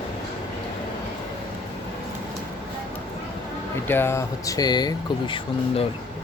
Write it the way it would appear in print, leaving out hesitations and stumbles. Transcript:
এটা হচ্ছে খুবই সুন্দর।